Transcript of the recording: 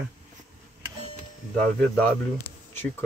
Da VW T-Cross.